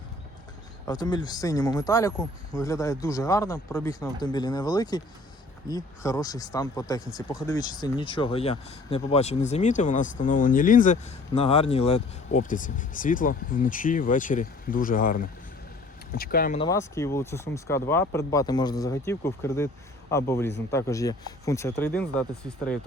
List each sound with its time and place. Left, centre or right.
0.9 s speech: centre
16.6 s speech: centre